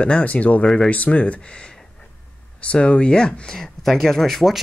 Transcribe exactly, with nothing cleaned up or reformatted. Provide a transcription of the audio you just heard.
But now it seems all very, very smooth. So yeah, thank you guys very much for watching.